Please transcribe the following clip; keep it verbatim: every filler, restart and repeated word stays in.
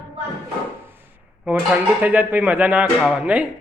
હવે ઠંડુ થઈ જાય તો પછી મજા ના ખાવા નહીં.